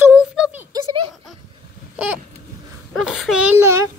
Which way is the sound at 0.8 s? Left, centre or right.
Right.